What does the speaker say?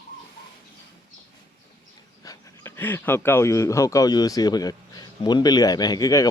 เฮาเกาอยู่ เฮาเกาอยู่ซื่อ เพิ่นก็หมุนไปเรื่อยแหม คือกันกั